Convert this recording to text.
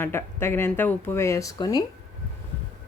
తగినంత ఉప్పు వేసుకొని.